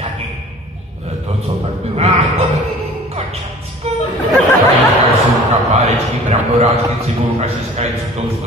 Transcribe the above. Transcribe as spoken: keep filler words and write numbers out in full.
To, co tak milujete, pane? Kočacku. Vajíčka, sůlka, párečky, bramboráčky, cibulka, šiška, toast.